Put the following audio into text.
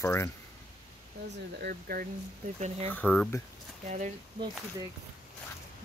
Far in. Those are the herb garden. They've been here. Herb? Yeah, they're a little too big.